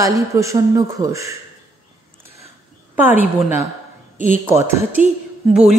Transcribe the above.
কালীপ্রসন্ন ঘোষ। পারিব না, এ কথাটি বলি।